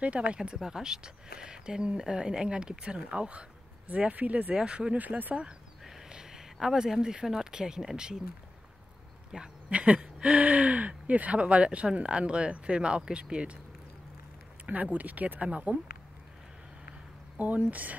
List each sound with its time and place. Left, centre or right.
0.0 s speech: right
0.6 s speech: centre; by 4.6 s right
4.6 s speech: right
4.9 s speech: right
6.0 s a sound: centre
7.5 s speech: centre
9.3 s a sound: right
9.8 s speech: right
14.7 s speech: right
17.4 s speech: right